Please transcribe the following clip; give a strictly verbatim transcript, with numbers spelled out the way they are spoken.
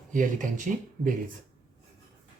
ही आली त्यांची बेरीज.